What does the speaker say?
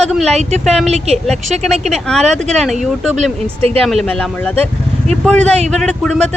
Light ഫാമിലിക്ക് ലക്ഷക്കണക്കിന് ആരാധകരാണ് യൂട്യൂബിലും ഇൻസ്റ്റഗ്രാമിലുമെല്ലാം ഉള്ളത്. ഇപ്പോഴിതാ ഇവരുടെ കുടുംബത്തെ.